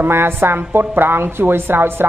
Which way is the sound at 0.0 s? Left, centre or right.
Right.